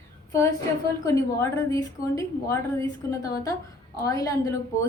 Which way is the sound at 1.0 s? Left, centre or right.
Centre.